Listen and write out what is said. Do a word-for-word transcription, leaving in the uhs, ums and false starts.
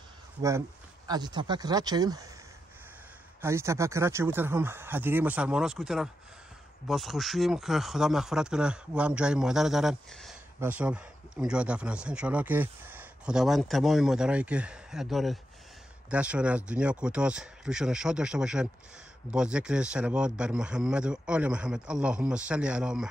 و از تپک رد شویم، از تپک رد شویم، طرف هم هدیره مسلمان است که طرف باز خوشیم که خدا مغفرت کنه و هم جای مادر داره و صاحب اونجا دفن است. انشالله که خداوند تمام مادرایی که دار دستشان از دنیا کوتاست روشان شاد داشته باشن با ذکر صلوات بر محمد و آل محمد. اللهم صل علی.